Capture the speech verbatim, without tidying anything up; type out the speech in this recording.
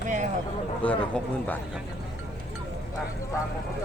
แม่ครับ เปิดไปหกหมื่นบาทครับ